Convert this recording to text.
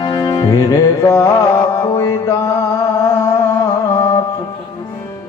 ફિરેગા કોઈ દાસ.